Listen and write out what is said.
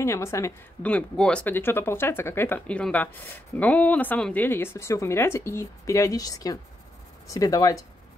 Мы сами думаем: господи, что-то получается какая-то ерунда. Но на самом деле, если все вымерять и периодически себе давать.